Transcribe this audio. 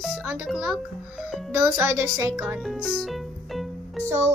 On the clock, those are the seconds. So